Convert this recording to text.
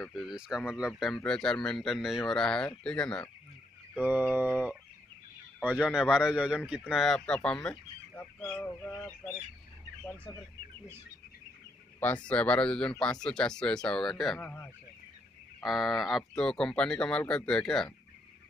इसका मतलब temperature maintain नहीं हो रहा है, ठीक है ना। तो वजन, एवरेज वजन कितना है आपका फार्म में? आपका होगा करीब 500 पीस। 500 एवरेज वजन 500-400 ऐसा होगा क्या? हाँ हाँ सर। आप तो कंपनी का माल करते हैं क्या?